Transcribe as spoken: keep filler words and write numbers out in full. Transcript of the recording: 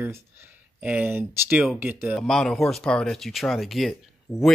And still get the amount of horsepower that you're trying to get with.